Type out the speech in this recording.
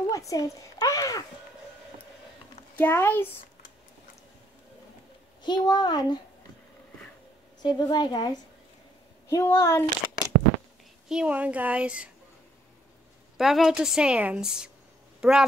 What, Sans? Ah! Guys, he won. Say bye-bye, guys. He won. He won, guys. Bravo to Sans. Bravo.